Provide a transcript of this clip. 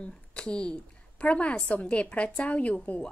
ขีด พระบาทสมเด็จพระเจ้าอยู่หัว